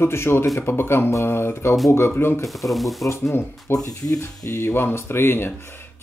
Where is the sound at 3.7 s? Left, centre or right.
Left.